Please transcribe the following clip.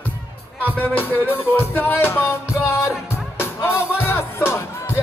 And let me tell you about time and God. Over here, so.